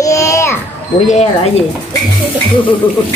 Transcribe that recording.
Bộ ve là cái gì?